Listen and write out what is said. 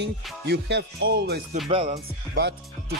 You have always to balance, but to